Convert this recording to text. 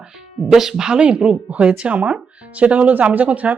বেশ ভালো ইমপ্রুভ হয়েছে আমার। সেটা হলো যে আমি যখন থেরাপি